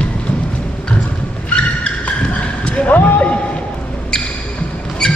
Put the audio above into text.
Oy!